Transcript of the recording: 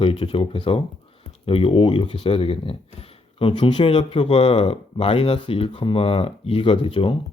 있죠. 제곱해서 여기 5 이렇게 써야 되겠네. 그럼 중심의 좌표가 마이너스 1,2가 되죠.